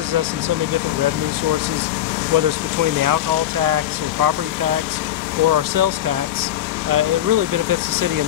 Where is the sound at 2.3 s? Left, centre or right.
Right.